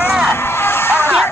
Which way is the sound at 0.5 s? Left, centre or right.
Left.